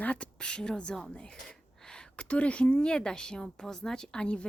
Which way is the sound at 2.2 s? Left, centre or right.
Left.